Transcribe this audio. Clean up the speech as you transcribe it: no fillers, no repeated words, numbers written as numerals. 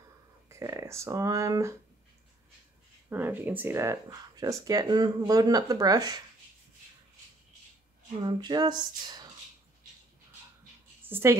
Okay, so I don't know if you can see that. Just loading up the brush. And this is taking